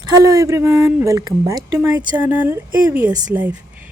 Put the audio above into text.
Hello everyone, welcome back to my channel AVS Life.